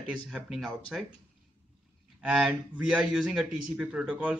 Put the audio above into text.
Is happening outside. And we are using a TCP protocol.